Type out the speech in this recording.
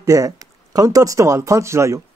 で、カウンターっつってもパンチじゃないよ。